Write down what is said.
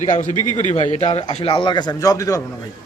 কারো কাছে বিক্রি করি ভাই, এটা আসলে আল্লাহর কাছে আমি জবাব দিতে পারবো না ভাই।